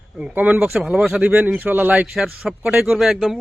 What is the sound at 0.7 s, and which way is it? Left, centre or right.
Speech, centre.